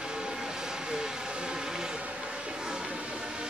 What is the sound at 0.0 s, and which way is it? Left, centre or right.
Vehicle, centre.